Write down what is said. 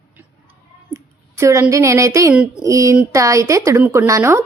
చూడండి, నేనైతే ఇంత అయితే తుడుముకున్నాను.